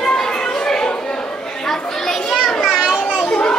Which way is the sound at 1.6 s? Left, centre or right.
Centre.